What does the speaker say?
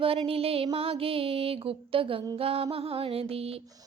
वर्णिले मागे गुप्तगंगा महानदी.